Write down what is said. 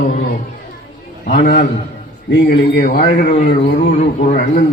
வரும். ஆனால் நீங்கள் இங்கே வாழ்கிறவர்கள் ஒருவருக்கு ஒரு அண்ணன்.